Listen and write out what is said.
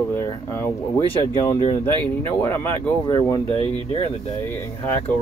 Over there. I wish I'd gone during the day, and you know what? I might go over there one day during the day and hike.